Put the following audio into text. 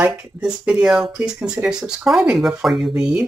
Like this video, please consider subscribing before you leave.